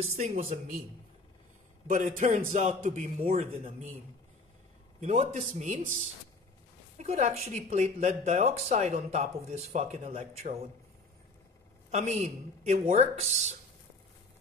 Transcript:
This thing was a meme, but it turns out to be more than a meme. You know what this means? I could actually plate lead dioxide on top of this fucking electrode. I mean, it works.